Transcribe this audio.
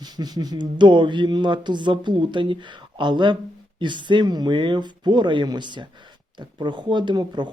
Довгі, надто заплутані, але із цим ми впораємося. Так, проходимо, проходимо.